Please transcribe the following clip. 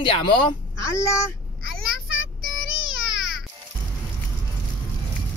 Andiamo? Alla fattoria!